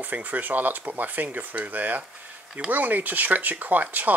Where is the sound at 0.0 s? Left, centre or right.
Right.